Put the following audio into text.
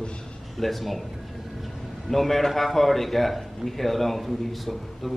blessed moment. No matter how hard it got, we held on through these.